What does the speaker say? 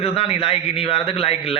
தான் நீ லாய்க்கு, நீ வரதுக்கு லாய்க்கு இல்லை.